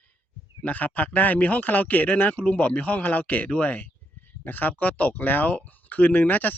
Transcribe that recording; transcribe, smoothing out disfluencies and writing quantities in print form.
นะครับ พักได้มีห้องคาราโอเกะด้วยนะ คุณลุงบอกมีห้องคาราโอเกะด้วย นะครับ ก็ตกแล้วคืนหนึ่งน่าจะ